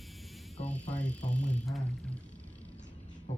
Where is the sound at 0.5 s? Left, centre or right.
Left.